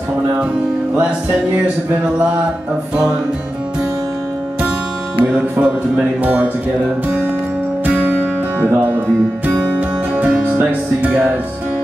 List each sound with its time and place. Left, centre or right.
5.2 s speech: centre
6.2 s music: right
7.8 s music: right